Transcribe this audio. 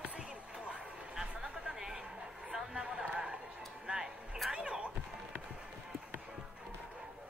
制限とは？あ、そのことね。そんなものはない。ないの？